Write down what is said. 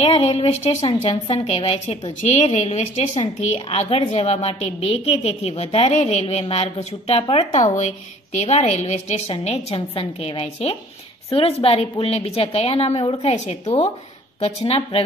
કયા railway station junction કહેવાય છે? તો જે રેલવે સ્ટેશનથી આગળ જવા માટે બે કે તેથી વધારે રેલવે માર્ગ છૂટા પડતા હોય તેવા રેલવે સ્ટેશનને જંકશન કહેવાય છે. સુરજબારી પુલને બીજા કયા નામે ઓળખાય છે? તો કચ્છના